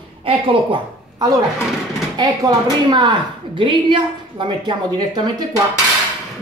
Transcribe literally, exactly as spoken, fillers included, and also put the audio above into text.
Eccolo qua. Allora, ecco la prima griglia, la mettiamo direttamente qua.